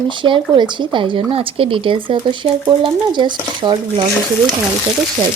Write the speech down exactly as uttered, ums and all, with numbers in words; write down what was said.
আমি শেয়ার করেছি, তাই জন্য আজকে ডিটেলসে অত শেয়ার করলাম না, just short blog হিসেবেই তোমাদের সাথে শেয়ার।